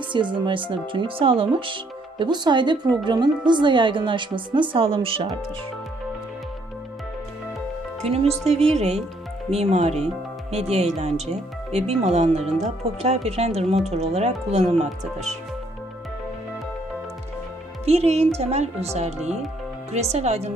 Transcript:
Yazılım arasında bütünlük sağlamış ve bu sayede programın hızla yaygınlaşmasını sağlamışlardır. Günümüzde V-Ray, mimari, medya eğlence ve BIM alanlarında popüler bir render motoru olarak kullanılmaktadır. V-Ray'in temel özelliği küresel aydınlatma.